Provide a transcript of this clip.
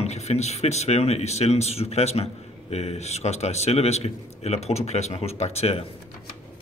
Kan findes frit svævende i cellens cytoplasma/cellevæske eller protoplasma hos bakterier.